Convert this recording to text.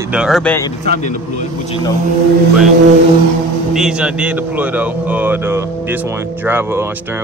The airbag at the top didn't deploy, which you know, but these junk did deploy though. This one driver steering.